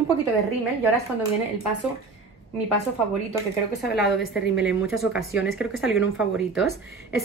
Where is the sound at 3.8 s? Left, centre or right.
Left.